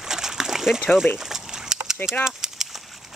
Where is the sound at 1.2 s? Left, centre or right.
Centre.